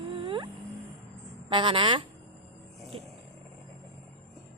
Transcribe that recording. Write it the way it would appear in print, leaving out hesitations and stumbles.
ไปก่อนนะ